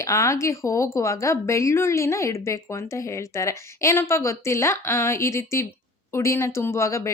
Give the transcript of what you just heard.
ಆಗಿ ಹೋಗುವಾಗ ಬೆಳ್ಳುಳ್ಳಿನ ಇಡಬೇಕು ಅಂತ ಹೇಳ್ತಾರೆ. ಏನಪ್ಪ ಗೊತ್ತಿಲ್ಲ, ಈ ರೀತಿ ಉಡಿನ ತುಂಬುವಾಗ.